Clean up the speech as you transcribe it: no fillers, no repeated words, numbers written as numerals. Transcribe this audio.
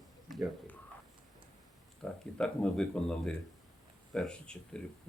Дякую. Так, і так ми виконали перші чотири.